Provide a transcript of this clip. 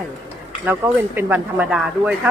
แล้วก็เป็นวันธรรมดาด้วยถ้า